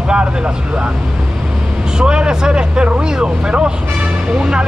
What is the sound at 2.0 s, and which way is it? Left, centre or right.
Speech, right.